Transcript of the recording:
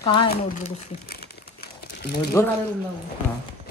कहाँ है नोटबुक उसकी? नोटबुक वाले रूम में। हाँ।